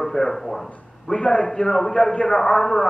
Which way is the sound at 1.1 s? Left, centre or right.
Left.